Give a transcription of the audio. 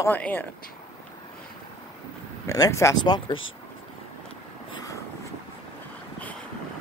My aunt. Man, they're fast walkers.